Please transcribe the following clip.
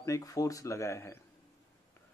आपने एक फोर्स लगाया है।